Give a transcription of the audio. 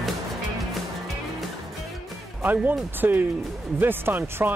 I want to this time try